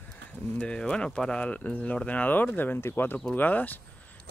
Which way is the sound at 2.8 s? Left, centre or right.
Left.